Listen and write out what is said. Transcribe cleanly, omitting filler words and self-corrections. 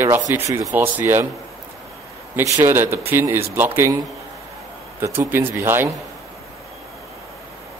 Roughly 3 to 4 cm. Make sure that the pin is blocking the two pins behind.